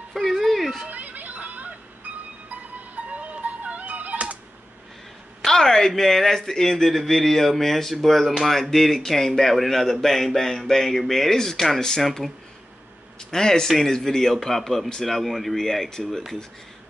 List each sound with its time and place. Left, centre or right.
0.1 s a sound: centre
0.8 s music: right
3.1 s music: right
5.5 s speech: centre